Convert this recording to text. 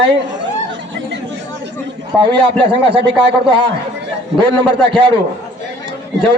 नाही. पाहूया आपल्या संघासाठी काय करतो हा 2 नंबरचा खेळाडू.